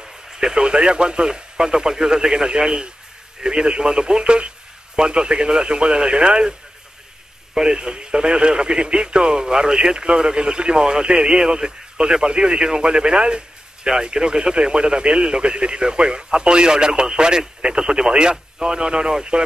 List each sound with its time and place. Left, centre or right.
0.0 s a man's voice: centre
7.5 s speech: centre